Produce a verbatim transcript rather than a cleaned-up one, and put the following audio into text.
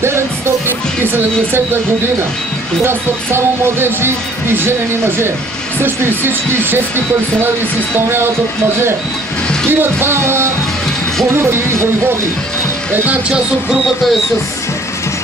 деветстотин и седемдесета година. Участват само младежи и женени мъже. Също и всички женски персонажи се изпълняват от мъже. Има двама волюби и войводи. Една част от групата е с